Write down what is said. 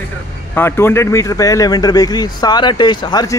हाँ 200 मीटर पे है लेवेंडर बेकरी। सारा टेस्ट हर चीज़।